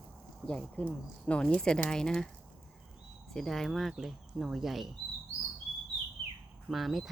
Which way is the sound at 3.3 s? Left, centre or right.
Centre.